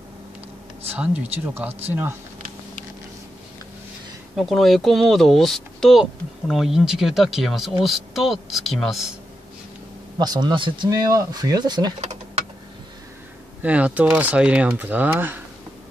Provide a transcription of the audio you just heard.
31度か、暑いな。このエコモードを押すと、このインジケーター消えます。押すとつきます。まあそんな説明は不要ですね。あとはサイレンアンプだ。